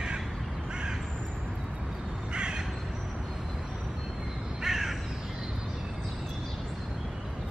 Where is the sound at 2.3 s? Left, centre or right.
Right.